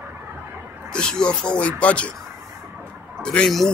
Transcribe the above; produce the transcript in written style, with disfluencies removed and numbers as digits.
This UFO ain't budging. It ain't moving.